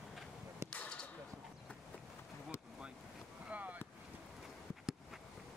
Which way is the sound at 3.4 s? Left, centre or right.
Right.